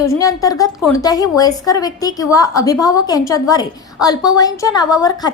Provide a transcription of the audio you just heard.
योजनेअंतर्गत कोणत्याही वयस्कर व्यक्ती किंवा अभिभावक यांच्याद्वारे अल्पवयींच्या नावावर.